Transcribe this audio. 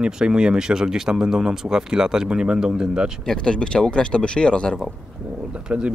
Nie przejmujemy się, że gdzieś tam będą nam słuchawki latać, bo nie będą dyndać. Jak ktoś by chciał ukraść, to by szyję rozerwał. Kurde, prędzej.